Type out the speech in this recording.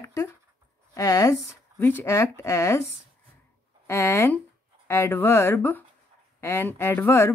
Which act as an adverb.